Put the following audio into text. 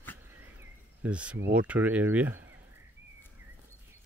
This water area.